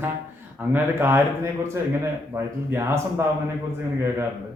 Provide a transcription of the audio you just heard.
അങ്ങനെ ഒരു കാര്യത്തിനെ കുറിച്ച് ഇങ്ങനെ വയറ്റിൽ ഗ്യാസ് ഉണ്ടാകുന്നതിനെ കുറിച്ച് ഇങ്ങനെ കേൾക്കാറുണ്ട്.